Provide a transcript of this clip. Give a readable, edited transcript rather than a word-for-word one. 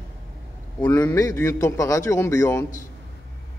On le met d'une température ambiante.